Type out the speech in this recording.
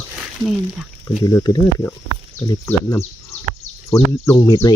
แม่นจ้ะ เพิ่นอยู่เลิกกันเด้อพี่น้อง ก็เลยเปื้อนนำ ฝนลงเม็ดมา